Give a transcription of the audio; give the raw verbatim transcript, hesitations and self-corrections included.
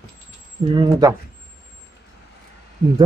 Da. Da.